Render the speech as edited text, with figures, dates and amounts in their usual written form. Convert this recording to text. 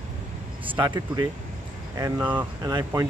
Started today, and I pointed.